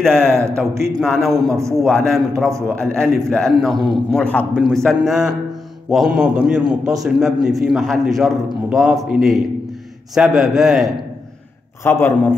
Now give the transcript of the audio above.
إلى توكيد معنوي مرفوع علامة رفعه الألف لأنه ملحق بالمثنى، وهما ضمير متصل مبني في محل جر مضاف إليه. سببا خبر مرفوع.